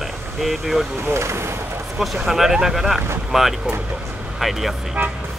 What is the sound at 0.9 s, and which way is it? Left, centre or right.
Speech, right.